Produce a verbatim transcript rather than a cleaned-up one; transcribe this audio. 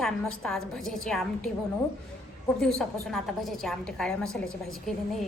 छान मस्त आज भज्याची आमटी बनवू. खूप दिवसापासून आता भज्याची आमटी, काळ्या मसाल्याची भाजी केली नाही.